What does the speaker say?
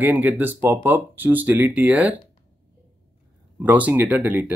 Again get this pop-up, choose delete here, browsing data deleted.